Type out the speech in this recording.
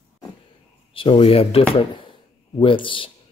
So we have different widths.